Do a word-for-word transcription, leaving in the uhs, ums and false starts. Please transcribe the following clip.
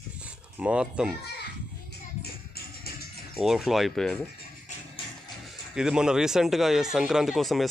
మొత్తం ఓవర్ఫ్లో అయిపోయేది. ఇది మొన్న రీసెంట్గా సంక్రాంతి కోసం.